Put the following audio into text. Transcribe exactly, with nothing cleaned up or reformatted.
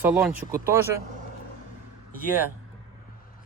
Салончику теж є.